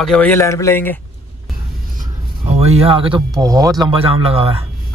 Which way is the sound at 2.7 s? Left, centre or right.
Right.